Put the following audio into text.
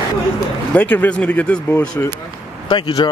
They convinced me to get this bullshit. Thank you, John.